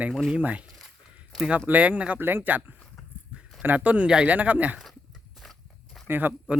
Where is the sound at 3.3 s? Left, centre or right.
Centre.